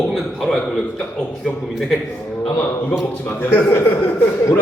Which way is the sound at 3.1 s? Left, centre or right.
Left.